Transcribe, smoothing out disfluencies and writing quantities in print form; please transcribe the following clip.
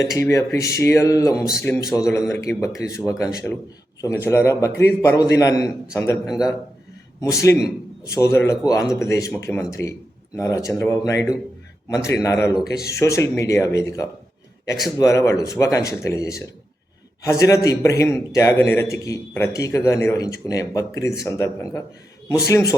TV official ముస్లిం సోదరులందరికీ బక్రీద్ శుభాకాంక్షలు. So మిత్రులారా, బక్రీద్ పర్వదినాన్ని సందర్భంగా ముస్లిం సోదరులకు ఆంధ్రప్రదేశ్ ముఖ్యమంత్రి నారా చంద్రబాబు నాయుడు, మంత్రి నారా లోకేష్ సోషల్ మీడియా వేదిక ఎక్స్ ద్వారా వాళ్ళు శుభాకాంక్షలు తెలియజేశారు. హజ్రత్ ఇబ్రహీం త్యాగ నిరతికి ప్రతీకగా నిర్వహించుకునే బక్రీద్ సందర్భంగా ముస్లిం.